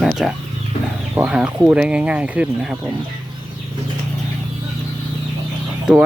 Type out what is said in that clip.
น่าจะ พอหาคู่ได้ง่าย ๆขึ้นนะครับผม ตัว